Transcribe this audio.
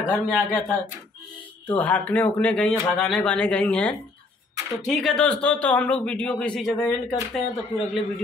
घर में आ गया था, तो हाँकने उकने गई हैं, भगाने उगाने गई हैं। तो ठीक है दोस्तों, तो हम लोग वीडियो को इसी जगह एंड करते हैं। तो फिर अगले वीडियो।